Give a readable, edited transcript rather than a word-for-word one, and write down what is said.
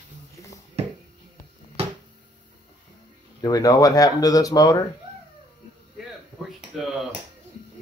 Do we know what happened to this motor? Yeah, it pushed.